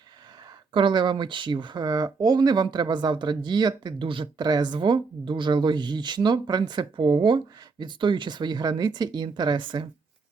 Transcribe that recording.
Королева мечів. Овни, вам треба завтра діяти дуже трезво, дуже логічно, принципово, відстоюючи свої границі і інтереси.